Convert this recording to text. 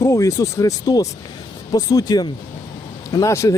Кров'ю Ісус Христос, по суті, наші.